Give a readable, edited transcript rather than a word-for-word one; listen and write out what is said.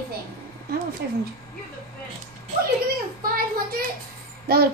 I want 500. What, you're giving him 500? That.